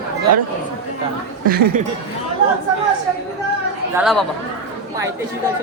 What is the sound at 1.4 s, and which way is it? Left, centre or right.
Speech, right.